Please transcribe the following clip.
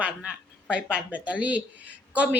ปั่นอะไฟปั่นแบตเตอรี่ ก็มี